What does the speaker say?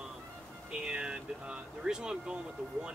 And the reason why I'm going with the 1